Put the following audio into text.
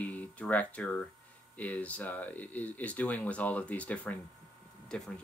Director is doing with all of these different.